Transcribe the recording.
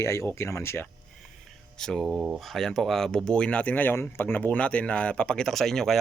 Ay okay naman siya. So, ayan po, bubuuin natin ngayon. Pag nabuo natin, papakita ko sa inyo. Kaya